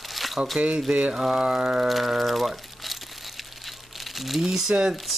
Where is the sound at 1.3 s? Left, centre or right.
Right.